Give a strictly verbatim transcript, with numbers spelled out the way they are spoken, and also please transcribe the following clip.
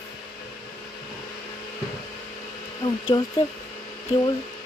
Oh, Joseph, he was.